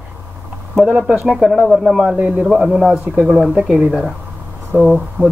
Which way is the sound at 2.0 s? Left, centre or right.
Centre.